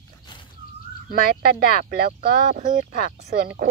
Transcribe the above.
ไม้ประดับแล้วก็พืชผักสวนครั